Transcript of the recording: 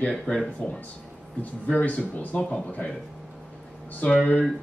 Get greater performance. It's very simple, it's not complicated. So